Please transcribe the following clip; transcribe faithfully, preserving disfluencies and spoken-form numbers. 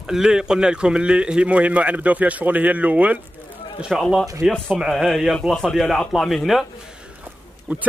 اللي قلنا لكم اللي هي مهمة ونبداو فيها الشغل هي الأول ان شاء الله، هي الصمعه. ها هي البلاصة ديالها عطلع من هنا.